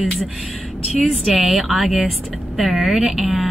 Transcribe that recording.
Is Tuesday, August 3rd, and